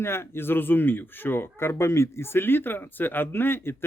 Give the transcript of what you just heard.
І зрозумів, що карбамід і селітра — це одне і те.